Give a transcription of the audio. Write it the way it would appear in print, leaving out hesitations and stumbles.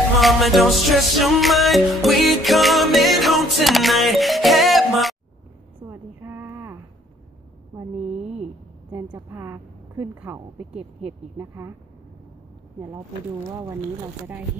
Mama, don't stress your mind. We coming home tonight. Hey, mama. สวัสดีค่ะ วันนี้แจนจะพาขึ้นเขาไปเก็บเห็ดอีกนะคะ เดี๋ยวเราไปดูว่าวันนี้เราจะได้